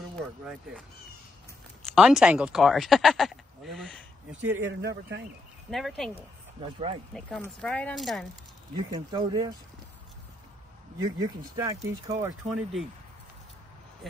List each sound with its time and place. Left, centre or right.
0.0 s speech: centre
4.6 s speech: right
5.7 s speech: centre
7.2 s speech: centre
8.7 s speech: centre
11.0 s speech: centre